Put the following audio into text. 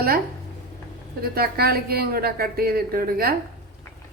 ഒരു തക്കാളിക്കയും കൂടെ കട്ട് ചെയ്തിട്ട് കൊടുക്കുക.